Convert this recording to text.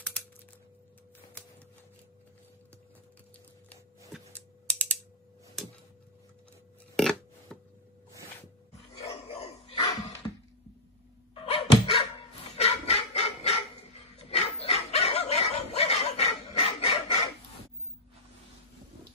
(no speech)